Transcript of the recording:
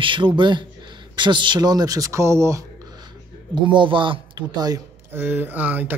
Śruby przestrzelone przez koło, gumowa tutaj, a i tak.